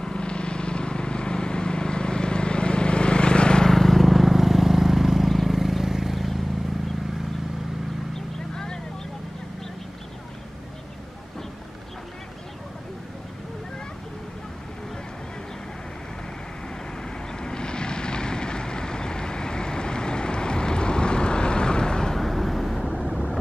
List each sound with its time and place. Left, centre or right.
0.0 s vehicle: centre
3.7 s vehicle: centre
17.3 s vehicle: centre